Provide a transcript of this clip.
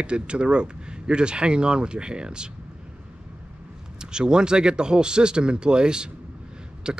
To the rope. You're just hanging on with your hands. So once I get the whole system in place to